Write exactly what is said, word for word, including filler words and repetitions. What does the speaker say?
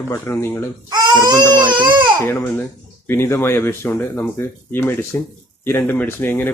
ബട്ടണും നിങ്ങൾ നിർബന്ധമായിട്ടും ചെയ്യണമെന്ന് വിനീതമായി അപേക്ഷിച്ചുകൊണ്ട് നമുക്ക് ഈ മെഡിസിൻ, ഈ രണ്ട് മെഡിസിൻ എങ്ങനെ.